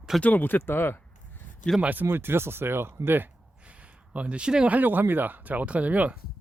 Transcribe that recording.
결정을 못했다, 이런 말씀을 드렸었어요. 근데 이제 실행을 하려고 합니다. 자, 어떻게 하냐면